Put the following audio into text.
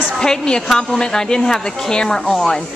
Paid me a compliment and I didn't have the camera on.